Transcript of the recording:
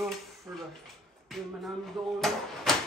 For the when I'm going.